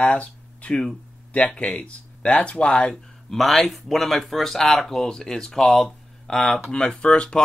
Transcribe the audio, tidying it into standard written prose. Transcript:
Last 2 decades. That's why one of my first articles is called, my first